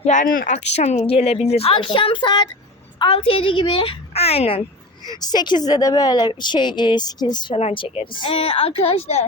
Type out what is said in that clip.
Yarın akşam gelebilir o da. Akşam saat 6-7 gibi. Aynen. 8'de de böyle şey skills falan çekeriz. Arkadaşlar.